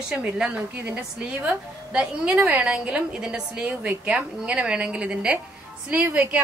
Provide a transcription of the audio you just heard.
ആവശ്യമില്ല. നോക്കി, ഇതിന്റെ സ്ലീവ് ഇങ്ങനെ വേണമെങ്കിലും ഇതിന്റെ സ്ലീവ് വെക്കാം, ഇങ്ങനെ വേണമെങ്കിൽ ഇതിന്റെ സ്ലീവ് വെക്കാം.